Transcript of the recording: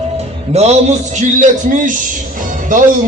Namus kirletmiş, dağ.